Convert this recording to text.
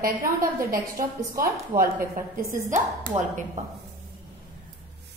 Background of the desktop is called wallpaper. This is the wallpaper.